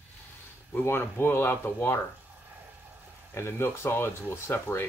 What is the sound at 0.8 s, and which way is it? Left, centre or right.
Speech, left.